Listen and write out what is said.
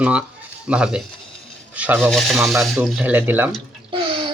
ভাবে। সর্বপ্রথম আমরা দুধ ঢেলে দিলাম।